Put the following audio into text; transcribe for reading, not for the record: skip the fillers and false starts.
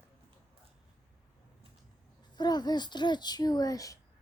Prawie straciłeś.